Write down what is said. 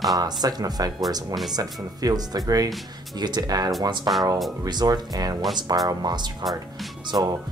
second effect, where when it's sent from the field to the grave, you get to add one SPYRAL Resort and one SPYRAL monster card. So.